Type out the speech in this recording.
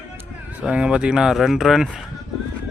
So இங்கே பார்த்தீங்கன்னா 2 run.